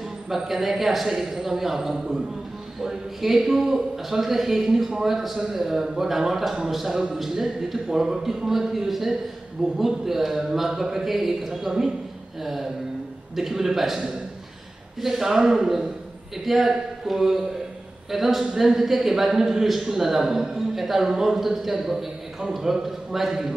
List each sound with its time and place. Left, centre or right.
0.3 s a man's voice: centre
3.2 s a man's voice: centre